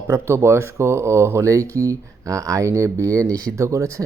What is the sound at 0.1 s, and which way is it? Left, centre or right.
Speech, right.